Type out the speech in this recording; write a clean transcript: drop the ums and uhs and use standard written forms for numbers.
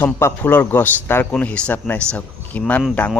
চম্পা ফুলৰ গছ, তাৰ কোনো হিচাপ নাই। চাওক কিমান ডাঙৰ।